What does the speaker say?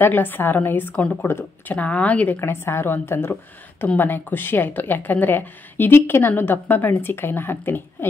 Glass ಸಾರನ್ನು ಇಸ್ಕೊಂಡು ಕುಡಿದ್ರು, ಚೆನ್ನಾಗಿದೆ ಕಣೆ ಸಾರು ಅಂತಂದರು. ತುಂಬಾ ಖುಷಿ ಆಯಿತು. ಯಾಕಂದರೆ ಇದಕ್ಕೆ ನಾನು ದಪ್ಪ ಮೆಣಸಿಕಾಯಿನ ಹಾಕ್ತೀನಿ.